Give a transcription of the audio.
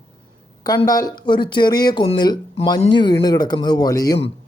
കണ്ടാൽ ഒരു ചെറിയ കുന്നിൽ മഞ്ഞ് വീണ് കിടക്കുന്നത് പോലെയും.